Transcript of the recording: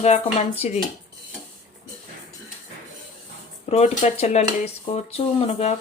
మునగాకు మంచిది. రోటి పచ్చళ్ళల్లో వేసుకోవచ్చు మునగాకు.